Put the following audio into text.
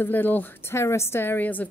Little terraced areas of